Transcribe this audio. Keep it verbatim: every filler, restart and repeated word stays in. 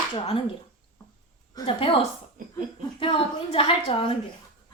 줄 아는 기라. 이제 배웠어. 배워갖고 이제 할 줄 아는 기라.